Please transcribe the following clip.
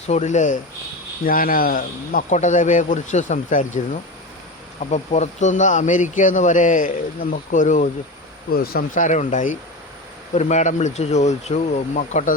എപ്പിസോഡിൽ ഞാൻ മക്കോട്ട ദേവയെക്കുറിച്ച് സംസാരിച്ചിരുന്നു. അപ്പോൾ പുറത്തുനിന്ന് അമേരിക്കയിൽ നിന്ന് വരെ നമുക്കൊരു സംസാരമുണ്ടായി. ഒരു മാഡം വിളിച്ച് ചോദിച്ചു, മക്കോട്ട.